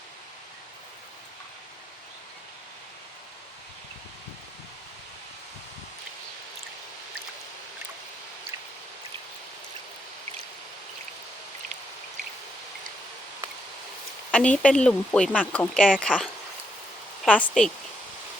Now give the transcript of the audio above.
อันนี้เป็นหลุมปุ๋ยหมักของแกค่ะ พลาสติก